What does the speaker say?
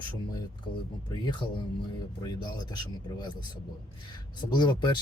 Що ми, коли ми приїхали, ми проїдали те, що ми привезли з собою. Особливо перші.